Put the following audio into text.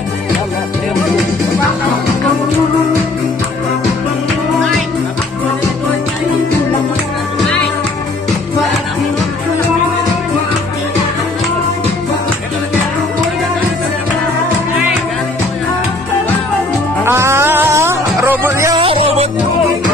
Robot ya, robot.